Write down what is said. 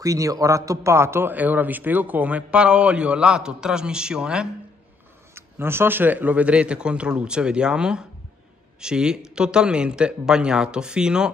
Quindi ho rattoppato e ora vi spiego come. Paraolio lato trasmissione, non so se lo vedrete contro luce, vediamo. Sì, totalmente bagnato fino